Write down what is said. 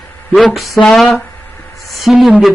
Yoksa silindi.